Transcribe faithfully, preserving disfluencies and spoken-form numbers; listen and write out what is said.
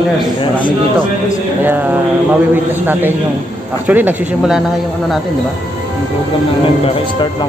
Marami dito. Kaya mawi-witness natin yung, actually nagsisimula na nga yung ano natin, di ba? Yung program namin, kaka-start lang.